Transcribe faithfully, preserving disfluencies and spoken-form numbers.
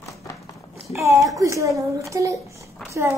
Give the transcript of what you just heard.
Eh, qui si vedono tutte le... Si vedono.